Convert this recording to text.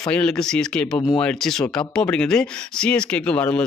ஃபைனலுக்கு CSK இப்போ move ஆயிடுச்சு. So cup அப்படிங்கிறது சிஎஸ்கேக்கு வருவது.